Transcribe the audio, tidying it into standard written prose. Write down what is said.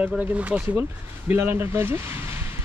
করা কিন্তু পসিবল বিলাল এন্টারপ্রাইজে।